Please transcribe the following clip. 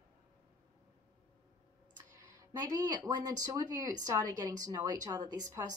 Maybe when the two of you started getting to know each other, this person